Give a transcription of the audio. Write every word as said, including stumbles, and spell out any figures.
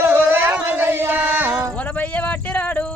ఒలబయ్య పట్టిరాడు.